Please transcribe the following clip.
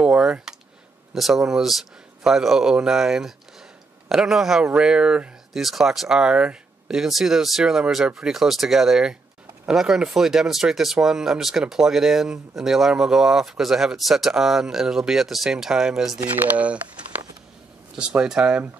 This other one was 5009. I don't know how rare these clocks are, but you can see those serial numbers are pretty close together. I'm not going to fully demonstrate this one. I'm just going to plug it in and the alarm will go off because I have it set to on, and it'll be at the same time as the display time.